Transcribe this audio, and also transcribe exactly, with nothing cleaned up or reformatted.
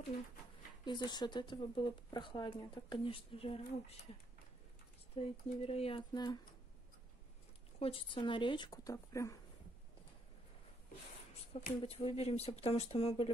И за счет этого было попрохладнее. Так, конечно, жара вообще стоит невероятная. Хочется на речку так прям. Может, как-нибудь выберемся, потому что мы были.